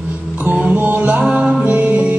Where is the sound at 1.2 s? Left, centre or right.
Centre.